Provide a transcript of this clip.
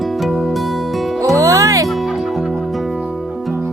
โอ้ย